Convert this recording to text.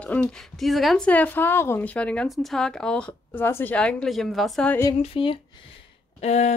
Und diese ganze Erfahrung, ich war den ganzen Tag auch, saß ich eigentlich im Wasser irgendwie.